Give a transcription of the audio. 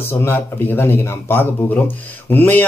சொன்னார் அப்படிங்கிறத இன்னைக்கு நாம் பார்க்க போகிறோம். உண்மையா.